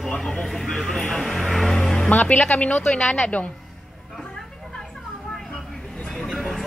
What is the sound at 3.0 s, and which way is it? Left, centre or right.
Speech, centre.